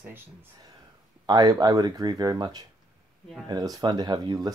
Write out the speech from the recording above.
I would agree very much. Yeah. And it was fun to have you listen.